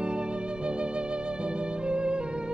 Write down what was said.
(no speech)